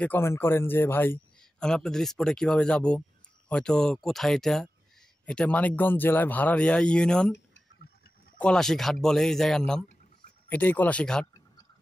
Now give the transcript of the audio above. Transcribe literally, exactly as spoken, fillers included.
Comment করেন যে ভাই আমি আপনাদের স্পটে কিভাবে যাব, হয়তো কোথায় এটা। এটা মানিকগঞ্জ জেলায় ভাড়ারিয়া ইউনিয়ন কলাশি ঘাট বলে এই জায়গার নাম, এটাই কলাশি ঘাট।